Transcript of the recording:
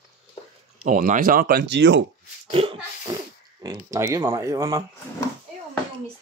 Oh, nice ah, crunchy oh. 来给妈妈，妈妈。因为我没有。